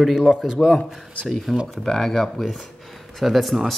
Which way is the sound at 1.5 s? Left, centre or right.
Centre.